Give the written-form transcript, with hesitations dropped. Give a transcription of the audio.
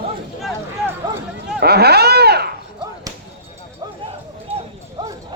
ఆహా!